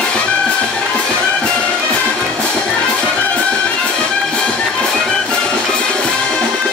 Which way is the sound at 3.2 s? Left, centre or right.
Centre.